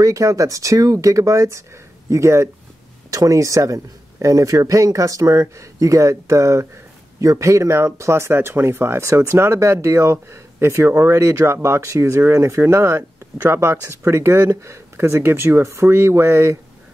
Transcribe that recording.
Free account, that's 2 gigabytes, you get 27. And if you're a paying customer, you get your paid amount plus that 25. So it's not a bad deal if you're already a Dropbox user, and if you're not, Dropbox is pretty good because it gives you a free way